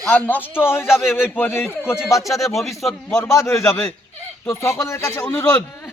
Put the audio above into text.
আর নষ্ট হয়ে যাবে, এই কচি বাচ্চাদের ভবিষ্যৎ বরবাদ হয়ে যাবে। তো সকলের কাছে অনুরোধ।